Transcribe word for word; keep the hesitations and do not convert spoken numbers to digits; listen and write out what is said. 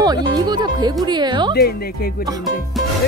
어, 이- 이거 다 개구리예요? 네, 네, 개구리인데.